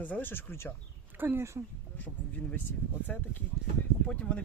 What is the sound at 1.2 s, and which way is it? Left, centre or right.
Speech, right.